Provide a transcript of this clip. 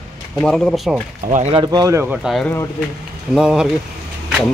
അത് മാറേണ്ടത് പ്രശ്നമാണോ? അപ്പോൾ ഭയങ്കര അടുപ്പാവില്ലോ ടയറിങ്ങനെ പൊട്ടിച്ച്. എന്നാ മാറി.